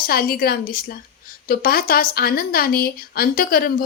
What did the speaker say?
शालिग्राम दिसला. तो पाहताच आनंदाने अंतःकरण.